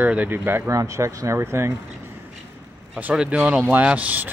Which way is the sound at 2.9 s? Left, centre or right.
Centre.